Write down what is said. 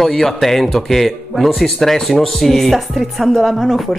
Io attento che non si stressi, non si... Mi sta strizzando la mano.